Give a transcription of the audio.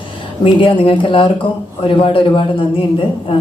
Media, നിങ്ങൾക്കെല്ലാവർക്കും ഒരുപാട് ഒരുപാട് നന്ദിയുണ്ട്.